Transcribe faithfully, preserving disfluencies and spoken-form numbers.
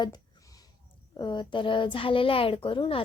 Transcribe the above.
तर झालेलं ॲड करून.